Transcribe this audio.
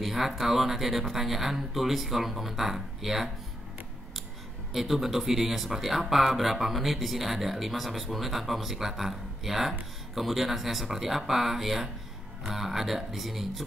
Lihat, kalau nanti ada pertanyaan tulis di kolom komentar ya. Itu bentuk videonya seperti apa, berapa menit, di sini ada 5 sampai 10 menit tanpa musik latar ya. Kemudian naskahnya seperti apa ya, ada di sini.